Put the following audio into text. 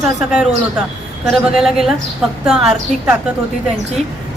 असा काय रोल होता? खरं बघायला गेलं, फक्त आर्थिक ताकद होती त्यांची.